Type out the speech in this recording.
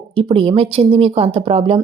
ఇప్పుడు ఏమొచ్చింది మీకు అంత ప్రాబ్లం?